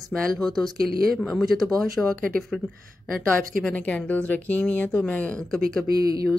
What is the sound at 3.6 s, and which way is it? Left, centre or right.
Speech, centre.